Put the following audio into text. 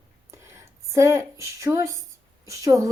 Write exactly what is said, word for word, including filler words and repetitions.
Це щось, що